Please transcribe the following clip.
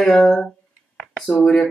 सूर्य।